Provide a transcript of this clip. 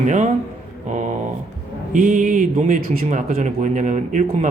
그러면 이 놈의 중심은 아까 전에 뭐였냐면 1,